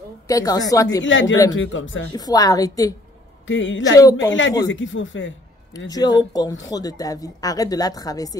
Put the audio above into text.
Quel qu'en soit tes problèmes, Il a dit un truc comme ça. Il faut arrêter. Il a dit ce qu'il faut faire. Tu es au contrôle de ta vie. Arrête de la traverser.